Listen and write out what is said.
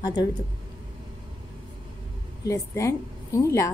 അതെഴുതും. Less than ഇനി.